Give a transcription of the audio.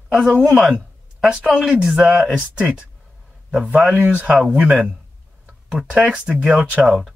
As a woman, I strongly desire a state that values her women, protects the girl child.